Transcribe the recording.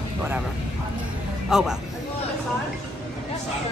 Whatever. Oh well.